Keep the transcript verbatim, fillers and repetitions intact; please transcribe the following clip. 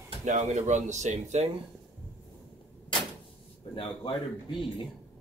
Now I'm gonna run the same thing, but now glider B.